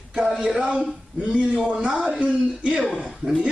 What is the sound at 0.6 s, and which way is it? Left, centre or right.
Speech, right.